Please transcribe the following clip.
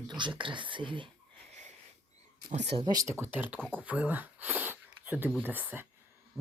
Дуже красиві. Оце, бачите, таку тертку купила. Сюди буде все.